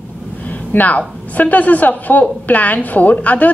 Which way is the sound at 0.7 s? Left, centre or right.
Left.